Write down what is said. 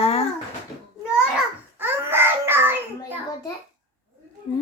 엄마 이거 돼?